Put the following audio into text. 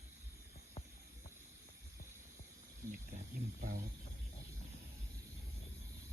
บรรยากาศยามเช้า